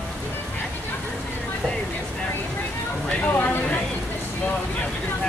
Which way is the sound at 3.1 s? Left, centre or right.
Left.